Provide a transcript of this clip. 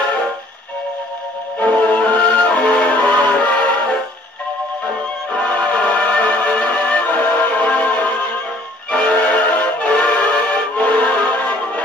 (no speech)